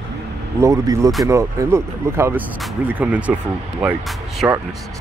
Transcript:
Low to be looking up, and look how this is really coming into for like sharpness.